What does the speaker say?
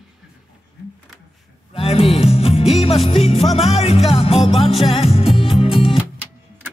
Има спин в Америка, обаче.